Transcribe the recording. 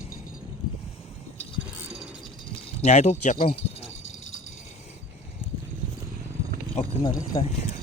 ย้ายทุกเจียกแล้ว เอาขึ้นมาเลยได้